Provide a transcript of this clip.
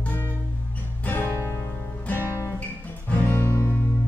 (no speech)